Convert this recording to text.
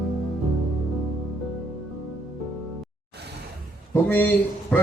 तुम्ही.